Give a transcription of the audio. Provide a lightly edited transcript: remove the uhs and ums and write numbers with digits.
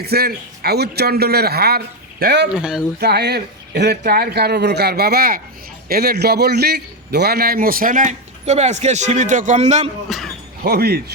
দেখছেন আউট চন্ডলের হার। যাই হোক, টায়ার, এদের টায়ার কারো প্রকার বাবা, এদের ডবল ডিক, ধোয়া নাই, মশা নাই। তবে আজকে সীমিত কম দাম হবি।